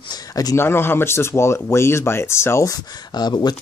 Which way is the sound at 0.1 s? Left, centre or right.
Left.